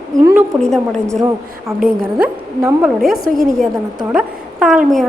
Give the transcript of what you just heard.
இன்னும் புனிதம் அடைஞ்சிரும் அப்படிங்கிறது நம்மளுடைய சுகிநிகேதனத்தோட தாழ்மையான.